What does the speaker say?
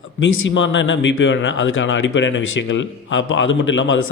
மீசிமான்னா என்ன, மீபேவா என்ன, அதுக்கான அடிப்படையான விஷயங்கள், அப்போ அது மட்டும் இல்லாமல் அது.